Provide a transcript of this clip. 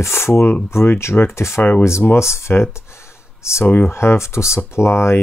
Full bridge rectifier with MOSFET, so you have to supply